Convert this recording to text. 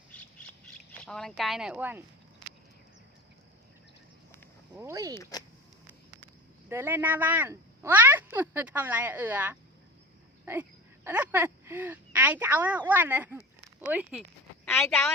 ออกกำลังกายหน่อยอ้วน อุ้ย เดินเล่นหน้าบ้านว้า ทำอะไรอะเอือ เฮ้ย อายเจ้าอะอ้วนอะ อุ้ย อายเจ้า